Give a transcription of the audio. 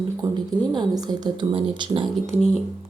ಅಂದ್ಕೊಂಡಿದ್ದೀನಿ. ನಾನು ಸಹಿತ ತುಂಬಾ ಚೆನ್ನಾಗಿದ್ದೀನಿ.